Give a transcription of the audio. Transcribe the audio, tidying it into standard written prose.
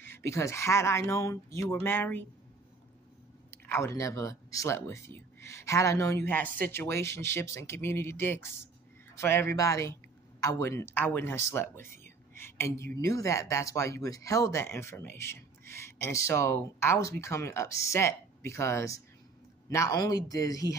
Because had I known you were married, I would have never slept with you. Had I known you had situationships and community dicks for everybody, I wouldn't have slept with you. And you knew that. That's why you withheld that information. And so I was becoming upset because not only did he